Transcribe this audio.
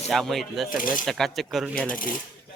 त्यामुळे इथलं सगळं चकाचक करून घ्यायला ते.